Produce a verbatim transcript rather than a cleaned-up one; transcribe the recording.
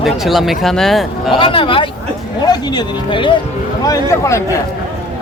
দেখছিলাম এখানে আহ, ভাই।